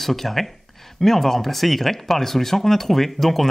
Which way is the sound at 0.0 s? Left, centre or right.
Centre.